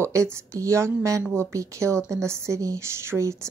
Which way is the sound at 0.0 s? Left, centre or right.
Right.